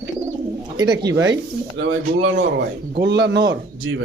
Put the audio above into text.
এটা কি ভাই? এটা ভাই গোল্লা নর ভাই। গোল্লা নর। জি ভাই।